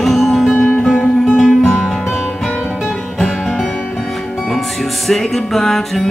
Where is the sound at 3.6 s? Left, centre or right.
Left.